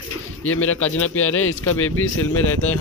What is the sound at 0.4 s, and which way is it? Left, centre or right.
Speech, left.